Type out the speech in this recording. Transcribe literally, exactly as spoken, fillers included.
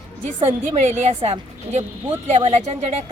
जी संदी मेळिल्ली आसा, म्हणजे बूथ लेवलाच्यान जेणे.